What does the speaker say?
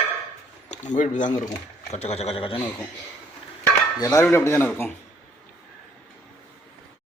நம்ம வீடு இப்படி தாங்க இருக்கும், கச்ச கச்ச கச்ச கச்சன்னு இருக்கும். எல்லார் வீடும் அப்படி தானே இருக்கும்.